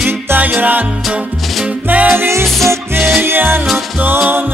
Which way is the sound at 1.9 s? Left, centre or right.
Right.